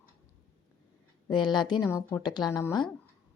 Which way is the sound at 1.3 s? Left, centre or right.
Centre.